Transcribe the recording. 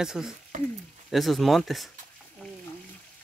Esos montes.